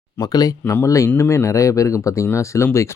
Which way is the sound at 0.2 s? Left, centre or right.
Left.